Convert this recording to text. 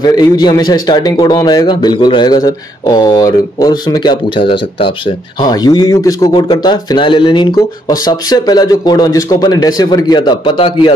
फिर AUG हमेशा starting codon रहेगा, बिल्कुल रहेगा सर। और उसमें क्या पूछा जा सकता है आपसे, हाँ UUU किसको कोड करता है, फिनाइल एलेनिन को। और सबसे पहला जो कोडॉन जिसको अपन ने डेसिफर किया था, पता किया।